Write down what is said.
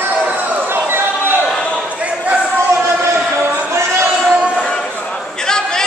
Get up,